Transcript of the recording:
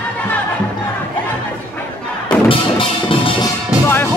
So I